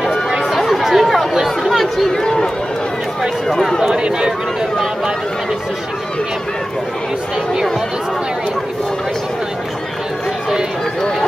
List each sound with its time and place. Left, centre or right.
0.7 s chatter: centre
1.7 s chatter: centre
3.9 s run: right